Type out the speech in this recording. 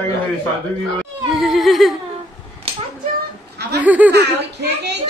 আবার ওই খেয়ে।